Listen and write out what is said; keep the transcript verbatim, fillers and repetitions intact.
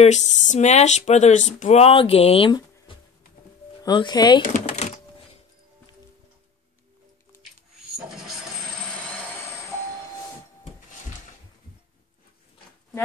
Smash Brothers Brawl game. Okay.